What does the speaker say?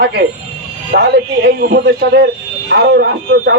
থাকে, তাহলে কি এই উপদেষ্টাদের আরো রাষ্ট্র?